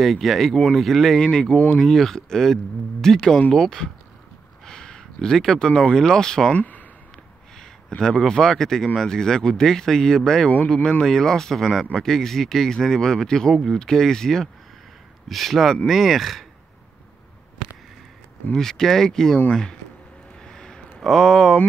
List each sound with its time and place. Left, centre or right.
0.0 s speech: centre
1.2 s speech: centre
6.5 s speech: left
8.0 s speech: centre
18.5 s speech: centre
20.4 s a sound: centre